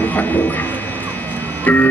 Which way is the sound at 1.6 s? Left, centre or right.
Left.